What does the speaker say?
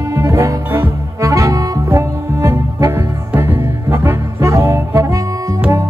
(no speech)